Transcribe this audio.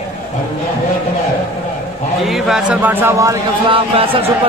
जी फैसल भट्ट साहब, वालेकुम सलाम। फैसल सुपर।